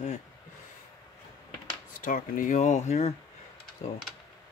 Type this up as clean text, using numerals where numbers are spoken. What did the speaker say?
Hey, it's talking to you all here. So.